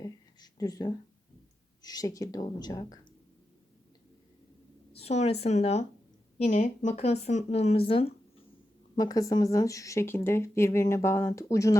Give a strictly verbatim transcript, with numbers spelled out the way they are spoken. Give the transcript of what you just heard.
Şu düzü şu şekilde olacak. Sonrasında yine makasımızın makasımızın şu şekilde birbirine bağlantı ucuna.